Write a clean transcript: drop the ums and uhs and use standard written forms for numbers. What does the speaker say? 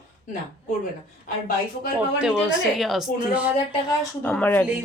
না করবে না। আর বাইফোকাল পাওয়ার নিতে গেলে 15,000 টাকা শুধু। আমার।